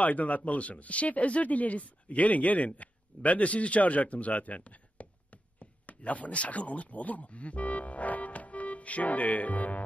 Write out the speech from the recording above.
Aydınlatmalısınız. Şef, özür dileriz. Gelin gelin. Ben de sizi çağıracaktım zaten. Lafını sakın unutma, olur mu? Şimdi.